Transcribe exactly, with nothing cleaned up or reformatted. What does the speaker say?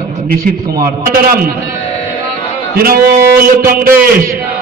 Nishith Kumar. Trinamool Congress.